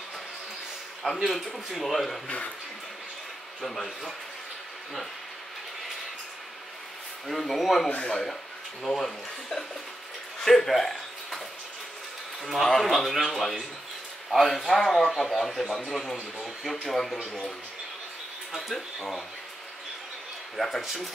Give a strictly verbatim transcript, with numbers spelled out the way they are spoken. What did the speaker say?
앞니로 조금씩 먹어야 돼, 앞니로. 전 맛있어? 응. 이건 너무 많이 먹은 거 아니야? 너무 많이 먹었어. 실패. 엄마 하트로 만들려는 거 아니지? 아니, 사라가 아까 나한테 만들어줬는데 너무 귀엽게 만들어줘가지고. 하트? 어. 약간 심쿵.